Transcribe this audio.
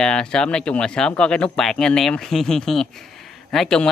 Sớm, nói chung là sớm có cái nút bạc nha anh em. Nói chung.